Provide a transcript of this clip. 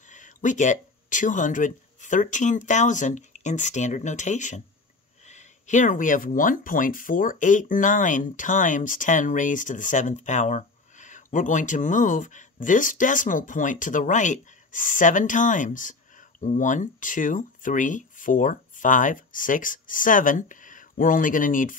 We get 213,000 in standard notation. Here we have 1.489 times 10 raised to the seventh power. We're going to move this decimal point to the right 7 times. 1, 2, 3, 4, 5, 6, 7. We're only going to need